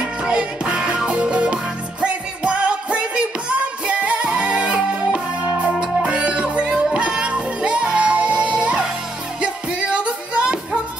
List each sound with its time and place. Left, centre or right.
0.0 s music: centre